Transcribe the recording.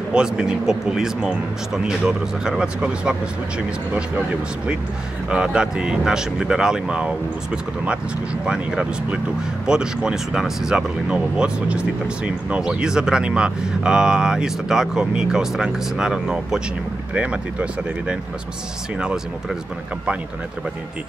Ozbiljnim populizmom, što nije dobro za Hrvatsku, ali u svakom slučaju mi smo došli ovdje u Split dati našim liberalima u Splitsko-dalmatinskoj županiji i gradu Splitu podršku. Oni su danas izabrali novo vodstvo, čestitam svim novo izabranima. Isto tako mi kao stranka se naravno počinjemo pripremati, to je sad evidentno da smo se svi nalazimo u predizbornoj kampanji, to ne treba niti